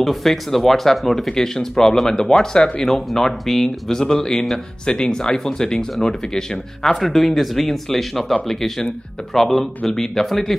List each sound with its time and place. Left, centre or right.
0.0 s speech: centre
3.1 s speech: centre